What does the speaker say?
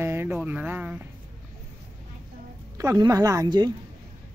Đồn mà ra. Klăng ni mah lang chứ.